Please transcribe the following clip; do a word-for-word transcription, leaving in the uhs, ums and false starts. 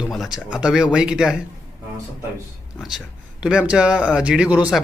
तुम्हाला. अच्छा, आता वे वय किती आहे? सत्तावीस. अच्छा, तुम्ही आमच्या जी डी गुरु साहेब.